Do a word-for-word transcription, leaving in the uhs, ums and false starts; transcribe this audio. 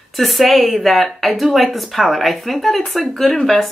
To say that I do like this palette. I think that it's a good investment.